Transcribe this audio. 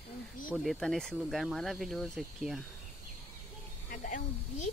Poder estar nesse lugar maravilhoso aqui, ó. É um vídeo.